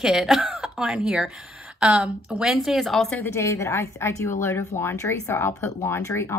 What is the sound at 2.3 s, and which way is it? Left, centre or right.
Speech, centre.